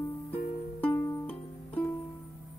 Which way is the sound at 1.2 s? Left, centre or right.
Left.